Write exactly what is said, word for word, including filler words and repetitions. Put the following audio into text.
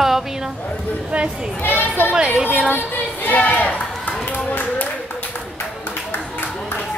嗰邊啦，咩事？衝過嚟呢邊啦。